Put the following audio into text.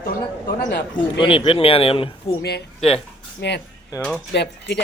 ตัวนั้นน่ะผู้แม่ ตัวนี้เป็นแม่เนี่ย ผู้แม่ เจ้ แม่ เอา แบบคือ